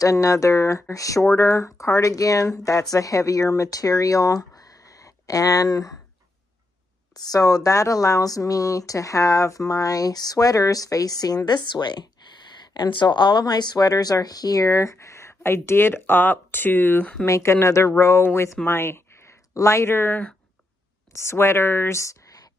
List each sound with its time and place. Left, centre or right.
0.0 s speech: left
7.2 s speech: left
17.2 s speech: left